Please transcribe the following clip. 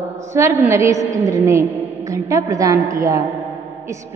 स्वर्ग नरेश इंद्र ने घंटा प्रदान किया। इस।